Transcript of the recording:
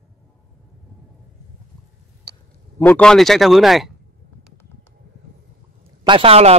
Một con thì chạy theo hướng này. Tại sao là